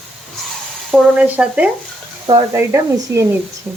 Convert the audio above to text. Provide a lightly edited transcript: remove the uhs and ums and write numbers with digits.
ফোড়নের সাথে তরকারিটা মিশিয়ে নিচ্ছি।